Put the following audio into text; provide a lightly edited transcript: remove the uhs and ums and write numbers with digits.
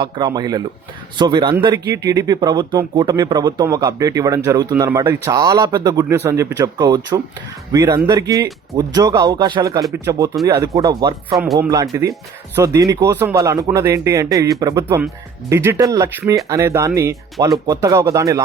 డ్వాక్రా మహిళలు. సో వీరందరికీ టీడీపీ ప్రభుత్వం, కూటమి ప్రభుత్వం ఒక అప్డేట్ ఇవ్వడం జరుగుతుందన్నమాట. ఇది చాలా పెద్ద గుడ్ న్యూస్ అని చెప్పి చెప్పుకోవచ్చు. వీరందరికీ ఉద్యోగ అవకాశాలు కల్పించబోతుంది, అది కూడా work from home లాంటిది. సో దీనికోసం వాళ్ళు అనుకున్నది ఏంటి అంటే, ఈ ప్రభుత్వం డిజిటల్ లక్ష్మి అనే దాన్ని వాళ్ళు కొత్తగా ఒక దాన్ని